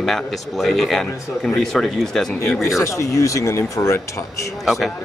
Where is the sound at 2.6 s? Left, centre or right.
Left.